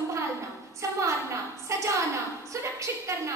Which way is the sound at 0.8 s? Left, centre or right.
Right.